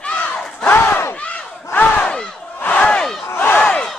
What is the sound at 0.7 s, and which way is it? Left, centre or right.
Battle cry, left.